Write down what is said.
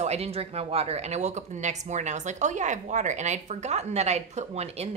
I didn't drink my water, and I woke up the next morning and I was like, oh yeah, I have water. And I'd forgotten that I'd put one in